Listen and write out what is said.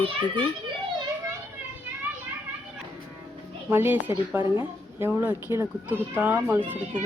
இருக்குது. மல்லிகை செடி பாருங்கள், எவ்வளோ கீழே குத்து குத்தாக முளைச்சிருக்குது.